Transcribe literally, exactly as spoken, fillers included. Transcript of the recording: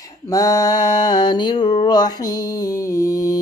রহমানির রহিম।